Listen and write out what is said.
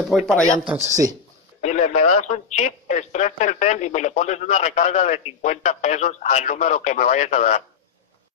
Voy para allá entonces, sí. Dile, me das un chip Express Telcel y me le pones una recarga de 50 pesos al número que me vayas a dar.